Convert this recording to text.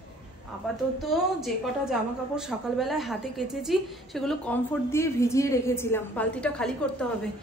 আপাতত যে কটা জামা কাপড় সকালবেলায় হাতে কেচেছি সেগুলো কমফোর্ট দিয়ে ভিজিয়ে রেখেছিলাম, বালতিটা খালি করতে হবে।